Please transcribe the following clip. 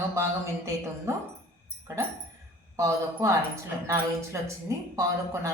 భాగం ఎంత అవుతుందో ఇక్కడ పావుదొక్కు 6 ఇంచులు 4 ఇంచులు వచ్చింది. పావుదొక్కు.